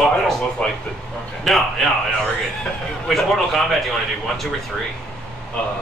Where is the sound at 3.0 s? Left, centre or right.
Centre.